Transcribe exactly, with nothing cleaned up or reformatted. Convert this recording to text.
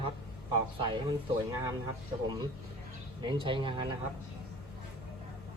ครับตอกใส่ให้มันสวยงามนะครับแต่ผม เน้นใช้งานนะครับ